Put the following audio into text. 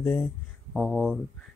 दें और।